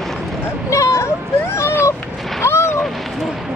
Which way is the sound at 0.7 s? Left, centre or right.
Left.